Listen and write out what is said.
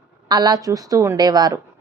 అలా చూస్తూ ఉండేవారు.